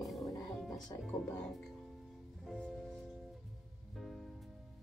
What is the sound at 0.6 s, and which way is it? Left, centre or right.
Speech, centre.